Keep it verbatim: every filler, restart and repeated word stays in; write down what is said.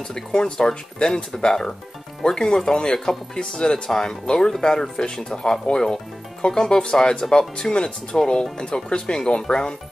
Into the cornstarch, then into the batter. Working with only a couple pieces at a time, lower the battered fish into hot oil. Cook on both sides about two minutes in total until crispy and golden brown.